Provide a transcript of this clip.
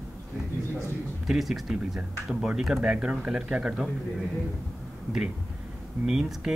360 pixel. तो body का background colour क्या कर दो, ग्रे। मींस के।